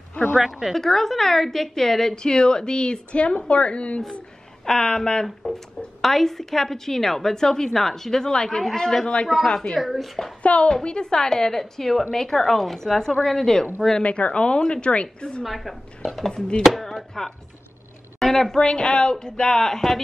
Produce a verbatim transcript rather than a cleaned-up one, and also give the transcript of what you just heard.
For breakfast. The girls and I are addicted to these Tim Hortons um, iced cappuccino, but Sophie's not. She doesn't like it because she doesn't like the coffee. So we decided to make our own. So that's what we're gonna do. We're gonna make our own drinks. This is my cup. This is, these are our cups. I'm gonna bring out the heavy